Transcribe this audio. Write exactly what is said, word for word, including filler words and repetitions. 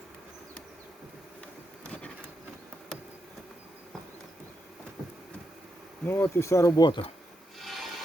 Ну от і вся робота.